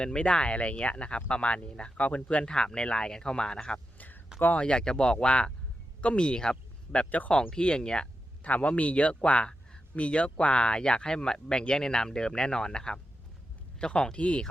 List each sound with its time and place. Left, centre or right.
0.0 s speech: centre
2.2 s speech: centre
3.9 s a sound: left
4.5 s speech: centre
8.4 s speech: left